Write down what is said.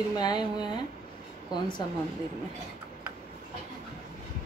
में आए हुए हैं, कौन सा मंदिर में।